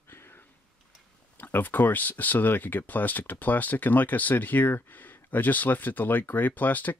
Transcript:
Of course, so that I could get plastic to plastic. And like I said here, I just left it the light gray plastic.